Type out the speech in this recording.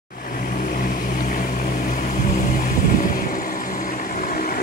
(no speech)